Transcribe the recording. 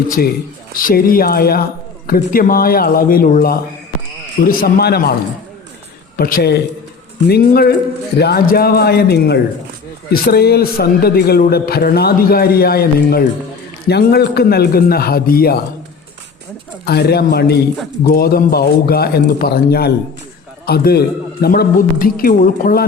ശരിയായ കൃത്യമായ അളവിലുള്ള ഒരു സമ്മാനമാണ്. പക്ഷേ നിങ്ങൾ, രാജാവായ നിങ്ങൾ, ഇസ്രയേൽ സന്തതികളുടെ ഭരണാധികാരിയായ നിങ്ങൾ ഞങ്ങൾക്ക് നൽകുന്ന ഹദിയ അരമണി ഗോതമ്പാവുക എന്ന് പറഞ്ഞാൽ അത് നമ്മുടെ ബുദ്ധിക്ക് ഉൾക്കൊള്ളാൻ.